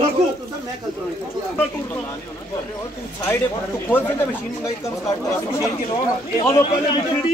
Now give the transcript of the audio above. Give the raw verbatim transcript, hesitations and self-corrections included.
Side तो खोल से मशीन मंगाई, कम स्टार्ट करा मशीन की। और पहले मशीन।